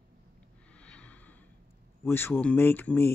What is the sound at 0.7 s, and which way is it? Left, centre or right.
Snort, centre.